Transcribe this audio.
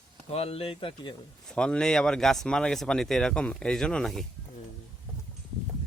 ফল নেই তা কি হবে? ফল নেই, আবার গাছ মারা গেছে পানিতে, এরকম এই জন্য নাকি?